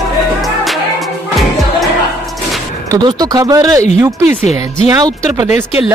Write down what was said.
तो दोस्तों खबर यूपी से है। जी हां, उत्तर प्रदेश के।